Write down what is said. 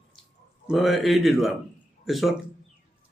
মই এৰি দিলোঁ আৰু পিছত।